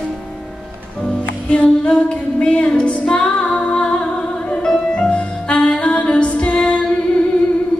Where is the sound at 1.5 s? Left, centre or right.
Left.